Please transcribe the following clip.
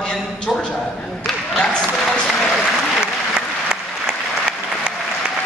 In Georgia. That's the place to go.